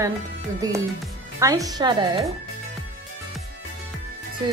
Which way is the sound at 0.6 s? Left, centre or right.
Centre.